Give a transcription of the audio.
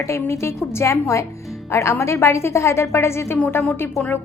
এমনিতেই খুব জ্যাম হয়, আর আমাদের বাড়ি থেকে হায়দারপাড়া যেতে মোটামুটি 15-20